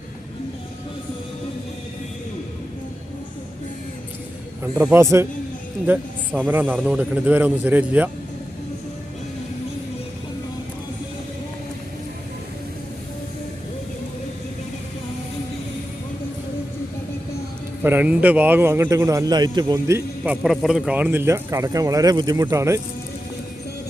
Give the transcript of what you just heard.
അണ്ടർപാസിന്റെ സമരം നടന്നുകൊണ്ടിരിക്കുന്നത് ഇതുവരെ ഒന്നും ശരിയില്ല. ഇപ്പോൾ രണ്ട് ഭാഗവും അങ്ങോട്ടും ഇങ്ങോട്ടും നല്ല ഹൈറ്റ് പൊന്തി. ഇപ്പം അപ്പുറപ്പുറത്തും കാണുന്നില്ല, കടക്കാൻ വളരെ ബുദ്ധിമുട്ടാണ്.